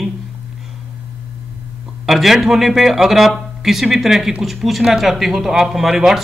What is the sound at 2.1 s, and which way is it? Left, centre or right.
Speech, centre.